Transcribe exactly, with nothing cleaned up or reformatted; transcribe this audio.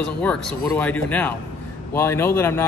Doesn't work, so what do I do now? Well, I know that I'm not